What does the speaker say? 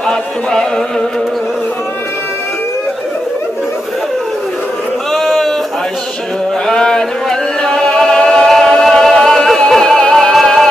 أكبر. أشهد أن لا.